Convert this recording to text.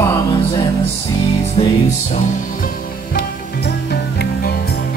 Farmers and the seeds they've sown.